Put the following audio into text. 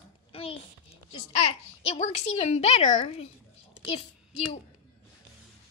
It works even better if you.